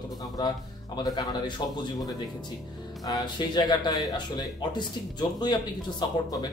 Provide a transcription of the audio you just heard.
যতটুকু আমরা আমাদের কানাডার এই স্বল্প জীবনে দেখেছি, সেই জায়গাটায় আসলে অটিস্টিক জন্যই আপনি কিছু সাপোর্ট পাবেন।